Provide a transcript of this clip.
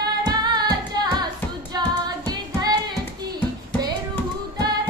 راجا سجاڳ ڌرتي، بيروح.